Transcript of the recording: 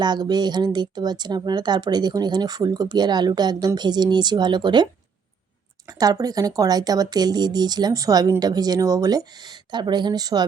লাগবে এখানে দেখতে পাচ্ছেন আপনারা। তারপরে দেখুন এখানে ফুলকপি আর আলুটা একদম ভেজে নিয়েছি ভালো করে। তারপরে এখানে কড়াইতে আবার তেল দিয়ে দিয়েছিলাম সয়াবিনটা ভেজে নেবো বলে। তারপরে এখানে।